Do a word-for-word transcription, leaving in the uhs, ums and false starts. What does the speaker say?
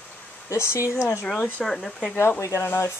This season is really starting to pick up. We got another